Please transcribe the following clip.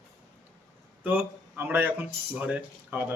তো আমরা এখন ঘরে খাওয়া দাওয়া।